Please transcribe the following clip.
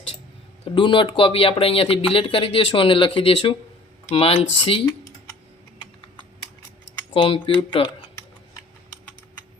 તો do not copy આપણે અહીંયાથી ડિલીટ કરી દઈશું અને લખી દઈશું માનસી કોમ્પ્યુટર.